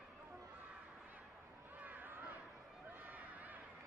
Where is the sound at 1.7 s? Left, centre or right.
Right.